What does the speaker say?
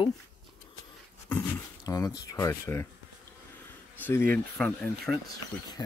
Let's try to see the front entrance if we can.